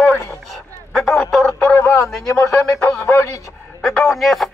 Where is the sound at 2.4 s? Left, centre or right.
Left.